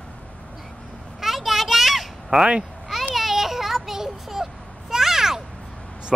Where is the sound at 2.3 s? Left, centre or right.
Right.